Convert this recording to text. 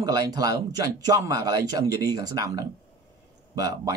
កន្លែងថ្លើមចំកន្លែងឆ្អឹងជំនីខាងស្ដាំហ្នឹងបាទបាញ់។